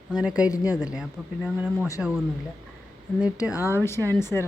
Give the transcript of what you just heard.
അങ്ങനെ കരിഞ്ഞതല്ലേ, അപ്പോൾ പിന്നെ അങ്ങനെ മോശമാവുമൊന്നുമില്ല. എന്നിട്ട് ആവശ്യാനുസരണം.